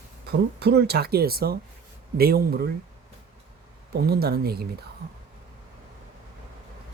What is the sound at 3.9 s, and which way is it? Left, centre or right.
Speech, right.